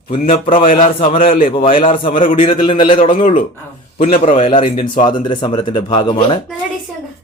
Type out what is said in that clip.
പുന്നപ്ര വയലാർ സമരമല്ലേ? ഇപ്പൊ വയലാർ സമര കുടീരത്തിൽ നിന്നല്ലേ തുടങ്ങുള്ളൂ. പുന്നപ്ര വയലാർ ഇന്ത്യൻ സ്വാതന്ത്ര്യ സമരത്തിന്റെ ഭാഗമാണ്. നല്ല ടേസ്റ്റ് ഉണ്ട്.